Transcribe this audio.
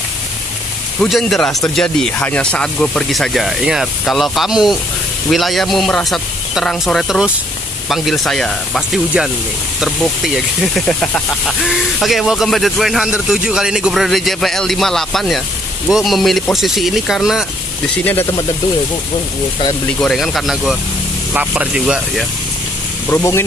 Hujan deras terjadi hanya saat gue pergi saja. Ingat, kalau kamu wilayahmu merasa terang sore terus, panggil saya, pasti hujan nih. Terbukti ya. Oke, welcome back to Train Hunter 7. Kali ini gue berada di JPL 58 ya. Gue memilih posisi ini karena di sini ada tempat teduh ya. Gue kalian beli gorengan karena gue lapar juga ya. Berhubung ini.